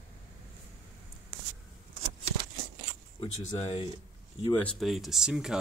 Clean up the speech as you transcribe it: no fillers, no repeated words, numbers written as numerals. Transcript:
Which is a USB to SIM card.